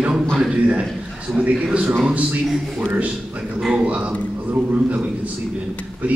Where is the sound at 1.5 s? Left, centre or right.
Right.